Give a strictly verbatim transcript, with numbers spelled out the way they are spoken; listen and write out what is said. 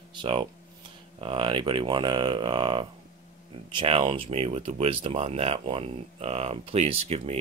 So, uh, anybody wanna uh, challenge me with the wisdom on that one, um, please give me.